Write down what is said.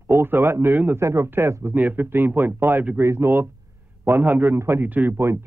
Also at noon, the center of Tess was near 15.5 degrees north, 122.3